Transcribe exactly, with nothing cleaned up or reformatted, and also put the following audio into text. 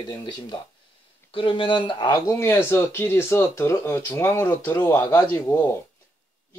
되는 것입니다. 그러면은 아궁에서 길이서 들어, 어, 중앙으로 들어와 가지고.